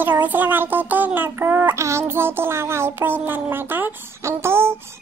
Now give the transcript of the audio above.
రోజుల వరకు అయితే నాకు యాంగ్జైటీ లాగా అయిపోయిందనమాట. అంటే.